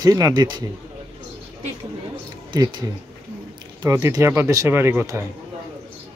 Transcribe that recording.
না দিথি? তিথি। তো তিথি আপা দেশের বাড়ি কোথায়?